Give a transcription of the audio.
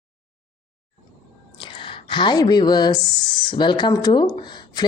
Hi viewers, welcome to.